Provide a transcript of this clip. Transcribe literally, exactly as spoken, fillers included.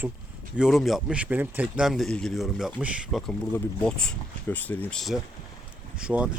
Yorum yapmış. Benim teknemle ilgili yorum yapmış. Bakın, burada bir bot göstereyim size. Şu an.